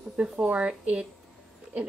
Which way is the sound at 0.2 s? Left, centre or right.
Right.